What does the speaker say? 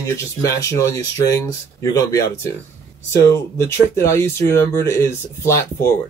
You're just mashing on your strings, you're going to be out of tune. So the trick that I used to remember is flat forward.